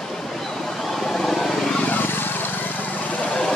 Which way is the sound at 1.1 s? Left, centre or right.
Centre.